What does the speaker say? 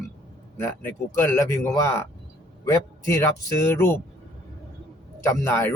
นะใน Google แล้วพิมพ์คำว่า เว็บที่รับซื้อรูป จำหน่าย